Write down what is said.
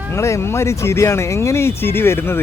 നിങ്ങളെ എമ്മാതിരി ചിരിയാണ്, എങ്ങനെ ഈ ചിരി വരുന്നത്?